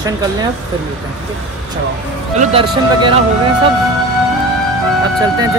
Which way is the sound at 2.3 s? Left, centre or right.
Right.